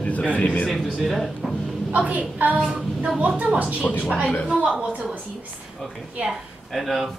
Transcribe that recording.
Is it safe to say that? Okay, the water was changed, but I don't know what water was used. Okay. Yeah. And